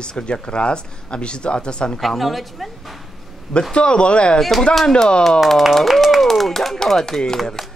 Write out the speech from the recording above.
Kerja keras, habis itu atasan kamu. Acknowledgement. Betul, boleh. Tepuk tangan dong. Jangan khawatir.